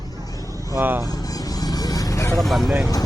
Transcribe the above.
와, 사람 많네.